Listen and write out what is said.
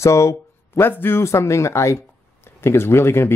So let's do something that I think is really going to be